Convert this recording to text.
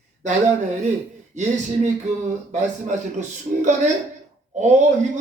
나다나엘이 예수님이 그 말씀하신 그 순간에 이분.